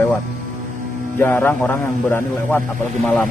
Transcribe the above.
Lewat. Jarang orang yang berani lewat, apalagi malam.